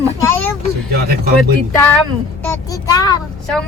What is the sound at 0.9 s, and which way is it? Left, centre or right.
Speech, right.